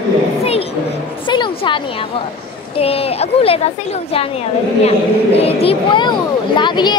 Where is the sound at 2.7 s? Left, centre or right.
Left.